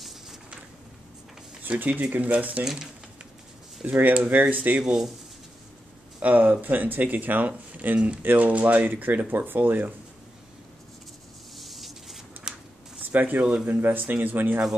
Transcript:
Strategic investing is where you have a very stable put and take account, and it will allow you to create a portfolio. Speculative investing is when you have a